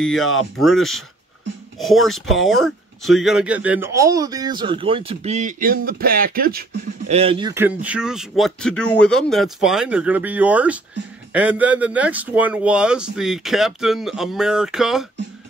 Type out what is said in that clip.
British horsepower. So you're going to get, and all of these are going to be in the package, and you can choose what to do with them. That's fine. They're going to be yours. And then the next one was the Captain America.